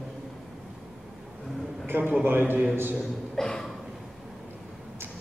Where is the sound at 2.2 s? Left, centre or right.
Right.